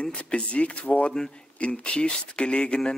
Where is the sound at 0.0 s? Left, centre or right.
Left.